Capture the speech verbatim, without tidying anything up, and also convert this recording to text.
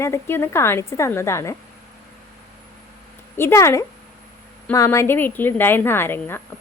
അതൊക്കെ ഒന്ന് കാണിച്ചു തന്നതാണ്. ഇതാണ് മാമാന്റെ വീട്ടിലുണ്ടായ നാരങ്ങ.